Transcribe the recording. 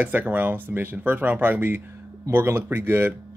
Second round submission. First round probably gonna be Morgan look pretty good.